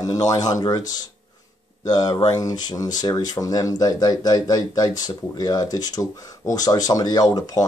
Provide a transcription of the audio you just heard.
And the 900s, the range and the series from them, they support the digital. Also, some of the older